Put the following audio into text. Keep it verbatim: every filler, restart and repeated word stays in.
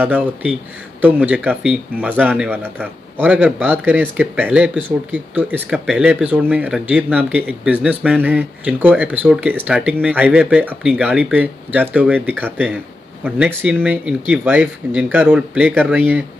ज़्यादा होती तो मुझे काफ़ी मज़ा आने वाला था। और अगर बात करें इसके पहले एपिसोड की, तो इसका पहले एपिसोड में रंजीत नाम के एक बिजनेसमैन हैं जिनको एपिसोड के स्टार्टिंग में हाईवे पे अपनी गाड़ी पे जाते हुए दिखाते हैं। और नेक्स्ट सीन में इनकी वाइफ जिनका रोल प्ले कर रही हैं।